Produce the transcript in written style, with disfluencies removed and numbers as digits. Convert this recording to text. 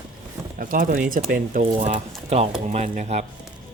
แล้วก็ตัวนี้จะเป็นตัวกล่องของมันนะครับ